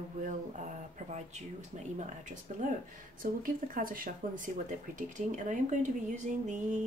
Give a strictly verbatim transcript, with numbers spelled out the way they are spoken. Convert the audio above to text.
Will uh, provide you with my email address below. So we'll give the cards a shuffle and see what they're predicting. And I am going to be using the